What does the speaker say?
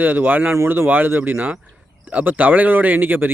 அது வாழ்நாள் முழுதும் வாழுது அப்படின்னா அப்போ தவளைகளோட எண்ணிக்கை.